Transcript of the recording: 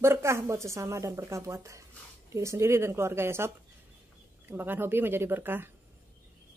Berkah buat sesama dan berkah buat diri sendiri dan keluarga ya sob. Kembangkan hobi menjadi berkah.